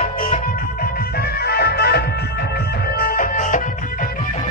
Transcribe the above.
(no speech)